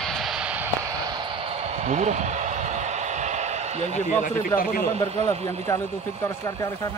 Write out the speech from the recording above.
Yankee Foxtrot Bravo November Golf, Yankee Charlie itu Victor Oscar Charlie.